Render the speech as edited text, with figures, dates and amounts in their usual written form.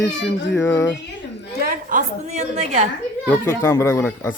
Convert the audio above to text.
Şimdi ya. Gel Aslı'nın yanına gel. Yok yok, tamam, bırak bırak.